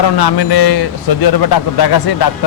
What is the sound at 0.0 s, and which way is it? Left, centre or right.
Speech, left.